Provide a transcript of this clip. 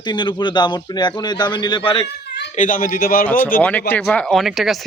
3-এর উপরে দাম উঠবে না। এখন এই দামে নিলে পারে এই দামে দিতে পারবো। আচ্ছা, অনেক টাকা।